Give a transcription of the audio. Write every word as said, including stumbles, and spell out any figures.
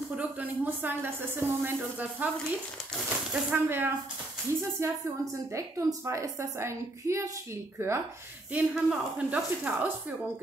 Produkt und ich muss sagen, das ist im Moment unser Favorit. Das haben wir dieses Jahr für uns entdeckt und zwar ist das ein Kirschlikör. Den haben wir auch in doppelter Ausführung.